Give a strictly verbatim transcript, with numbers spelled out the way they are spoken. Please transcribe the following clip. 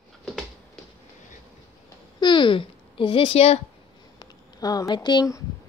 Hmm, is this here? Um, I think.